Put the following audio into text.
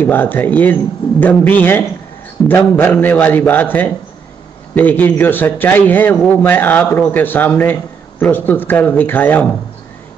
बात है, ये दम भी है, दम भरने वाली बात है, लेकिन जो सच्चाई है वो मैं आप लोगों के सामने प्रस्तुत कर दिखाया हूँ।